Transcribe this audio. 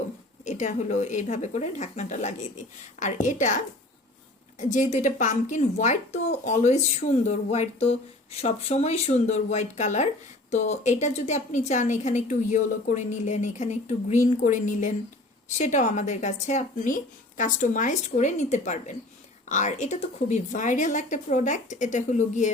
এটা হলো এইভাবে করে ঢাকনাটা লাগিয়ে দিই। আর এটা যেহেতু এটা পাম্পকিন, হোয়াইট তো অলওয়েজ সুন্দর, হোয়াইট তো সবসময় সুন্দর, হোয়াইট কালার। তো এটা যদি আপনি চান এখানে একটু ইয়েলো করে নিলেন, এখানে একটু গ্রিন করে নিলেন, সেটাও আমাদের কাছে আপনি কাস্টমাইজড করে নিতে পারবেন। আর এটা তো খুবই ভাইরাল একটা প্রোডাক্ট। এটা হলো গিয়ে।